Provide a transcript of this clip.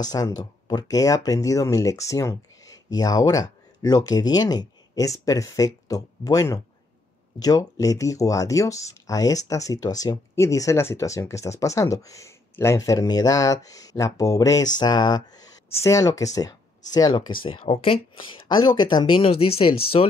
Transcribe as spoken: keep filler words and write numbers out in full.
Pasando, porque he aprendido mi lección y ahora lo que viene es perfecto, bueno. Yo le digo adiós a esta situación y dice la situación que estás pasando, la enfermedad, la pobreza, sea lo que sea, sea lo que sea, ¿ok? Algo que también nos dice el sol.